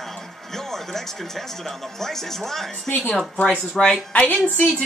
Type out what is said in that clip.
You're the next contestant on The Price is Right. Speaking of Price is Right, I didn't see